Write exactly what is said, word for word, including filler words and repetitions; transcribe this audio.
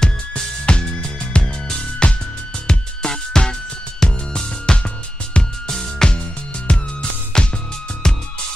(no speech)